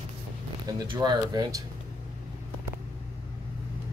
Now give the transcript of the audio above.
and the dryer vent.